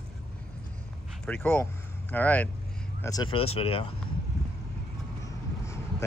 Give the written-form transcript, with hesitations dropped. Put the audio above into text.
Pretty cool. All right, that's it for this video.